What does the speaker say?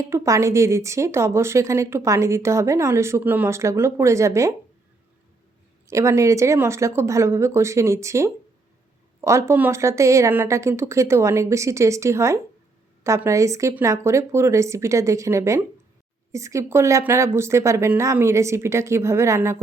একটু পানি দিয়ে দিচ্ছি। তো অবশ্যই এখানে একটু পানি দিতে হবে, নাহলে শুকনো মশলাগুলো পুড়ে যাবে। এবার নেড়েচেড়ে মশলা খুব ভালোভাবে কষিয়ে নিচ্ছি। অল্প মশলাতে এই রান্নাটা কিন্তু খেতেও অনেক বেশি টেস্টি হয়। তো আপনারা স্কিপ না করে পুরো রেসিপিটা দেখে নেবেন। স্কিপ করলে আপনারা বুঝতে পারবেন না আমি রেসিপিটা কিভাবে রান্না।